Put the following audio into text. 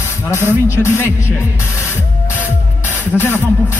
Dalla provincia di Lecce. Questa sera fa un po'